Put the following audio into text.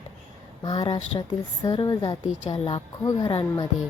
महाराष्ट्रातील सर्व जातीच्या लाखो घरांमध्ये.